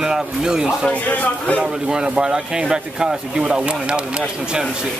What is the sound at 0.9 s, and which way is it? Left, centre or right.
Speech, left.